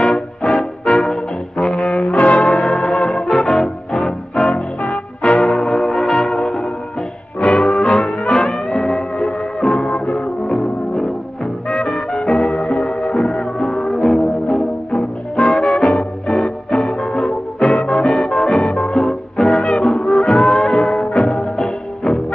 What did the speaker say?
(no speech)